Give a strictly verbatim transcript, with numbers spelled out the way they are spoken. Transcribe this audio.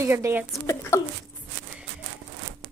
Your dance.